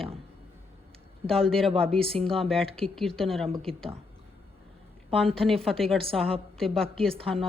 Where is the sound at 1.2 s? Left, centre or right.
Centre.